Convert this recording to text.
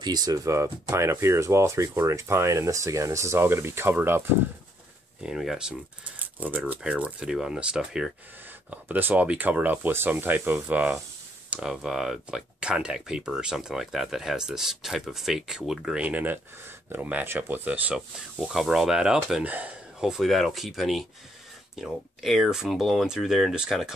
Piece of pine up here as well, 3/4 inch pine, and this again, this is all going to be covered up, and we got some little bit of repair work to do on this stuff here, but this will all be covered up with some type of like contact paper or something like that that has this type of fake wood grain in it that'll match up with this. So we'll cover all that up, and hopefully that'll keep any, you know, air from blowing through there and just kind of